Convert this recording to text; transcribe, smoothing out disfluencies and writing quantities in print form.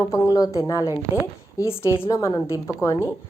రూపంలో తినాలంటే ఈ స్టేజ్లో మనం దింపుకొని.